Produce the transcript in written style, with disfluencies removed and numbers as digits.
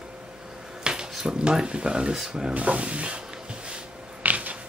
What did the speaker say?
So it might be better this way around.